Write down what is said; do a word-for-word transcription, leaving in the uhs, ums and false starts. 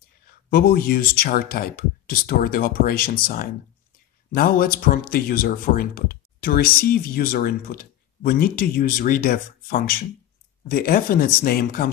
We will use char type to store the operation sign. Now let's prompt the user for input. To receive user input, we need to use readf function. The f in its name comes